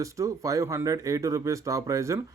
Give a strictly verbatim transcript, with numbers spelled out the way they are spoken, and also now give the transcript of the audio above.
To five hundred eighty rupees top price.